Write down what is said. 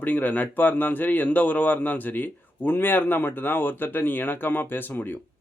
அப்படிங்கிற நட்பாக இருந்தாலும் சரி, எந்த உறவாக இருந்தாலும் சரி, உண்மையாக இருந்தால் மட்டும்தான் ஒருத்தர்கிட்ட நீ இணக்கமாக பேச முடியும்.